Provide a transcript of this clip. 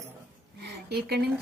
ఇక్కడి నుంచి.